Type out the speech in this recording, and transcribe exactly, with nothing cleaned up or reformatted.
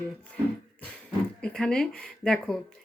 এখানে দেখো।